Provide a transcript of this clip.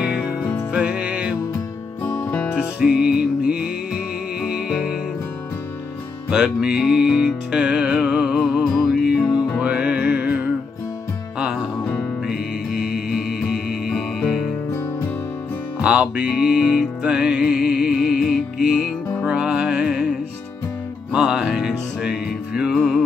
You fail to see me, let me tell you where I'll be. I'll be thanking Christ, my Savior.